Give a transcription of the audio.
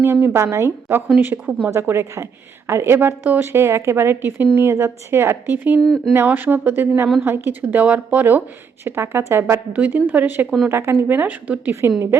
আমি বানাই তখনই সে খুব মজা করে খায়। আর এবার তো সে একেবারে টিফিন নিয়ে যাচ্ছে। আর টিফিন নেওয়ার সময় প্রতিদিন এমন হয় কিছু দেওয়ার পরেও সে টাকা চায়, বাট 2 দিন ধরে সে কোনো টাকা নিবে না, শুধু টিফিন নিবে।